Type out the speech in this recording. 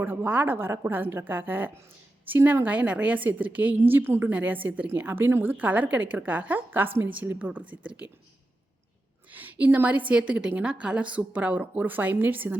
வாடை வரக்கூடாதுன்றக்காக சின்ன வெங்காயம் நிறையா சேர்த்துருக்கேன், இஞ்சி பூண்டு நிறையா சேர்த்துருக்கேன். அப்படின்னும் போது கலர் கிடைக்கிறதுக்காக காஷ்மீரி சில்லி பவுடர் சேர்த்துருக்கேன். இந்த மாதிரி சேர்த்துக்கிட்டிங்கன்னா கலர் சூப்பராக வரும். ஒரு 5 மினிட்ஸ் இதை.